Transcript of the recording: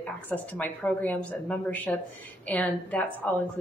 Access to my programs and membership, and that's all included.